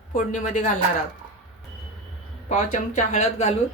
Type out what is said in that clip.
फोडणीमध्ये घालणार आहोत. पाव चमचा हळद घालून.